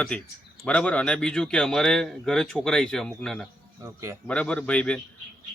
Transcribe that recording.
નથી, બરાબર. અને બીજું કે અમારે ઘરે છોકરાઈ છે અમુક નાના. બરાબર, ભાઈ બેન.